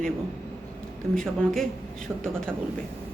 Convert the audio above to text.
নেব, তুমি সব আমাকে সত্য কথা বলবে।